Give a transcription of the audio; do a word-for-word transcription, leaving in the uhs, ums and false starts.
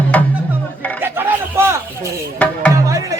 என்ன தவறு செய்தேன்? ஏய், தொடாதப்பா. என் வயிறுல.